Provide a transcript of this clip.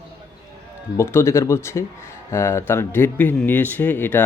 ভোক্তা অধিকার বলছে তারা ডেটবিহীন নিয়েছে, এটা।